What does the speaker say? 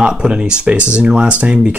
Not put any spaces in your last name.